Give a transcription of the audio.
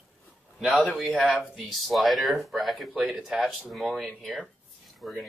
Now that we have the slider bracket plate attached to the mullion here, we're going to